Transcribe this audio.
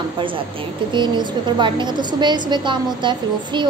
पर जाते हैं, क्योंकि न्यूज़पेपर बांटने का तो सुबह सुबह काम होता है, फिर वो फ्री।